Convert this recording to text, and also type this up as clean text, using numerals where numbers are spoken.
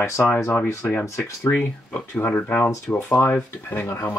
My size, obviously, I'm 6'3", about 200 pounds, 205, depending on how